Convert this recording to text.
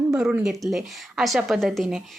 भरून घेतले अशा पद्धतीने.